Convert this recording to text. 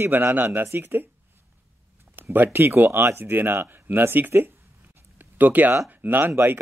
बनाना न सीखते, भट्टी को आंच देना न सीखते, तो क्या नानबाई।